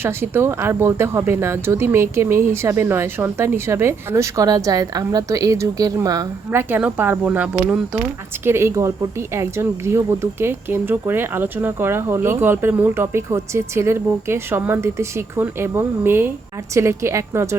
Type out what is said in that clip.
শাসিত আর বলতে হবে না। যদি মেয়েকে মেয়ে হিসাবে নয়, সন্তান হিসাবে মানুষ করা যায়, আমরা তো এই যুগের মা, আমরা কেন পারবো না বলুন তো? আজকের এই গল্পটি একজন গৃহবধূকে কেন্দ্র করে আলোচনা করা হলো। এই গল্পের মূল টপিক হচ্ছে ছেলের বউকে সম্মান দিতে শিখুন এবং মেয়ে আর ছেলেকে এক নজর।